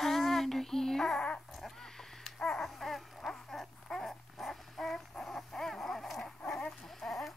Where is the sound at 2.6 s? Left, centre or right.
Centre.